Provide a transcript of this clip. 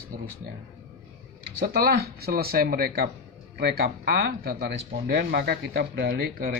Seterusnya. Setelah selesai merekap rekap A data responden, maka kita beralih ke